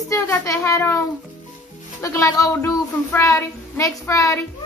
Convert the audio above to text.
Still got that hat on, looking like old dude from Friday, next Friday.